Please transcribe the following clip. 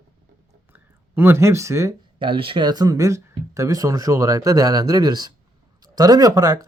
Bunların hepsi yerleşik hayatın bir tabi sonucu olarak da değerlendirebiliriz. Tarım yaparak.